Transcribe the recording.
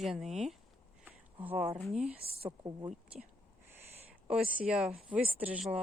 Бур'яни гарні, соковиті. Ось я вистрижла.